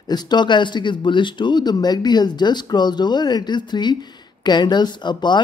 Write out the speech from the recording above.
Stochastic is bullish too. The MACD has just crossed over and it is 3 candles apart.